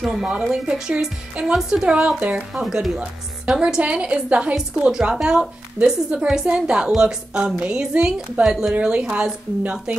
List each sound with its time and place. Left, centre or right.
0.0 s a woman's voice: centre
2.5 s a woman's voice: centre
8.7 s a woman's voice: centre